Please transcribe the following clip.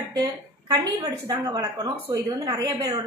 கண்ணீர் வடிச்சு தாங்க வளர்க்கணும். ஸோ இது வந்து நிறைய பேரோட